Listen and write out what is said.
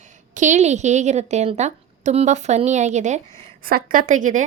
ಕೇಳಿ ಹೇಗಿರುತ್ತೆ ಅಂತ. ತುಂಬ ಫನ್ನಿಯಾಗಿದೆ, ಸಖತ್ತಾಗಿದೆ.